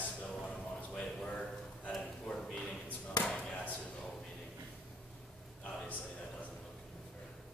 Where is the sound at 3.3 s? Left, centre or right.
Centre.